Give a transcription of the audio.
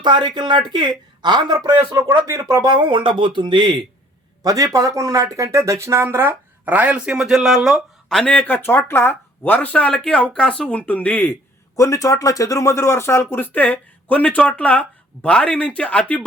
తారీఖుల నాటికి ఆంధ్రప్రదేశ్లో కూడా దీని ప్రభావం ఉండబోతుంది. 10, 11 నాటికంటే దక్షిణాంధ్ర, రాయలసీమ జిల్లాల్లో అనేక చోట్ల వర్షాలకి అవకాశం ఉంటుంది. కొన్ని చోట్ల చెదురుమదురు వర్షాలు కురిస్తే కొన్ని చోట్ల భారీ నుంచి అతి